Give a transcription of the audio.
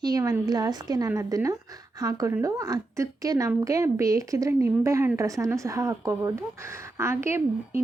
ಹೀಗೆ ಒಂದು ಗ್ಲಾಸ್ಗೆ ನಾನು ಅದನ್ನು ಹಾಕ್ಕೊಂಡು ಅದಕ್ಕೆ ನಮಗೆ ಬೇಕಿದ್ದರೆ ನಿಂಬೆಹಣ್ಣು ರಸನೂ ಸಹ ಹಾಕ್ಕೋಬೋದು. ಹಾಗೆ.